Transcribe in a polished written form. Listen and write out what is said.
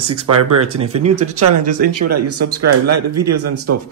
6 by Bertin. If you're new to the channel, just ensure that you subscribe, like the videos and stuff.